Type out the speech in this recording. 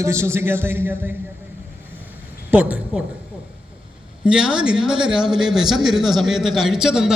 വിശ്വസിക്കാത്ത? പോട്ടെ, ഞാൻ ഇന്നലെ രാവിലെ വിശന്നിരുന്ന സമയത്ത് കഴിച്ചതെന്താ?